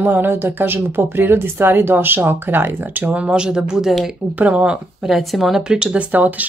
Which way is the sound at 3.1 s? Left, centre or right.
Right.